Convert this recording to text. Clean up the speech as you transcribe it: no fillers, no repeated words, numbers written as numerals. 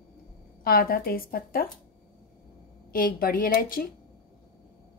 आधा तेज़पत्ता, एक बड़ी इलायची।